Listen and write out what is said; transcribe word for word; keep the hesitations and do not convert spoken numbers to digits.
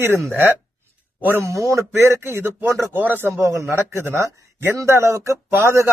இருந்த ஒரு மூணு பேருக்கு இது போன்ற கோர சம்பவங்கள் நடக்குதுன்னா எந்த அளவுக்கு பாதுகா.